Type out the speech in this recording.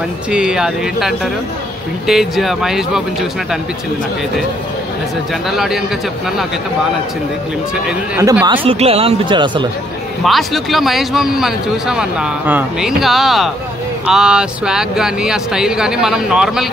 మంచి అదేంటంటారు వింటేజ్ మహేష్ బాబుని చూసినట్టు అనిపించింది నాకైతే. యాజ్ జనరల్ ఆడియన్గా చెప్తున్నాను, నాకైతే బాగా నచ్చింది గ్లిమ్స్. అంటే మాస్ లుక్ లో ఎలా అనిపించాడు అసలు? మాస్ లుక్ లో మహేష్ బాబుని మనం చూసామన్నా, మెయిన్ గా ఆ స్వాగ్ కానీ ఆ స్టైల్ కానీ మనం నార్మల్.